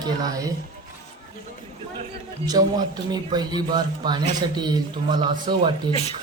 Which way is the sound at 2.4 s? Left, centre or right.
Centre.